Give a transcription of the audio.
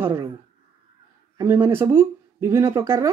ଘରେ ରହୁ। ଆମେମାନେ ସବୁ ବିଭିନ୍ନ ପ୍ରକାରର।